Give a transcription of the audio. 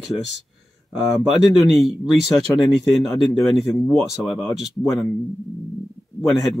But I didn't do any research on anything. I didn't do anything whatsoever. I just went ahead.